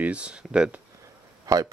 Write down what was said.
That high.